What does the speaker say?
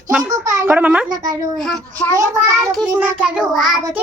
করো মামা। হে গোপাল কৃষ্ণ করো।